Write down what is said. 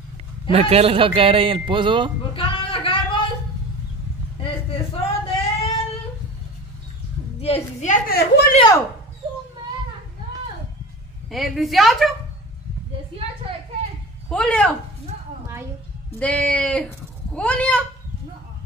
La Carla se va a caer ahí en el pozo. ¿Por qué no van a caer vos? Son del 17 de julio. ¿El 18? ¿18 de qué? Julio. No. Mayo. ¿De junio? No.